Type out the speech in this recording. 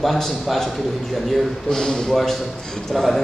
Bairro simpático aqui do Rio de Janeiro, todo mundo gosta, trabalhando.